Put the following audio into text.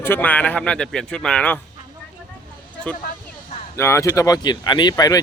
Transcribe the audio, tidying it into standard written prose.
ชุดมานะครับ น่าจะเปลี่ยนชุดมาเนาะ ชุดเฉพาะกิจอันนี้ไปด้วย